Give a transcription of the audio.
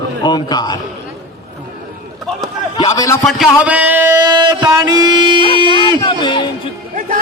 ओमकार. यावेळेला फटका हवेत आणि.